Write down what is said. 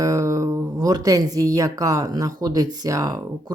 Гортензії, яка знаходиться у